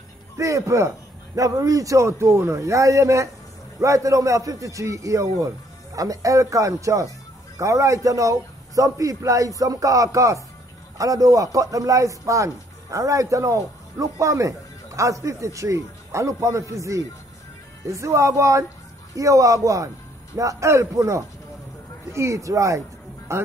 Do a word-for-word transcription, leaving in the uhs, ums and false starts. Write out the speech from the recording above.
People, never reach out to you. You hear me? Right now, I'm a fifty-three year old. I'm health conscious. Because right now, some people are eat some carcass. And I do what? Cut them lifespan. And right now, look for me as fifty-three. And look for me physique. You see what I go on? Hear what I go on. Now help you now to eat right. And